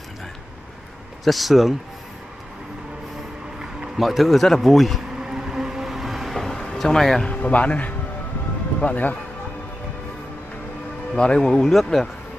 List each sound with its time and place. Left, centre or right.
1.2 s speech: centre
3.5 s speech: centre
5.2 s vehicle: centre
7.2 s a man's voice: left
11.1 s speech: centre
11.6 s speech: centre